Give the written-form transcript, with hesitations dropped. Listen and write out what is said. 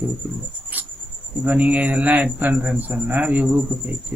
இல்லை. இப்போ நீங்கள் இதெல்லாம் ஆட் பண்ணுறேன்னு சொன்னால் வியூவுக்கு போயிட்டு.